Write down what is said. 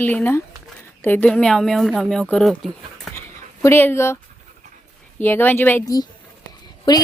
ना, तर इथून म्याव म्याव म्याव म्याव करत होती. कुठे आहेस ग? ये ग माझी बायती. कुठे?